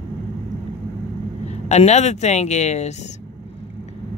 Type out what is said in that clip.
Another thing is,